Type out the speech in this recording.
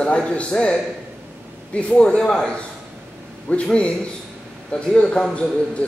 That I just said before their eyes, which means that here comes the